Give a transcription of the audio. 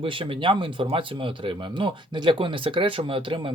Найближчими днями інформацію ми отримаємо. Ну, не для кого не секрет, що ми отримаємо.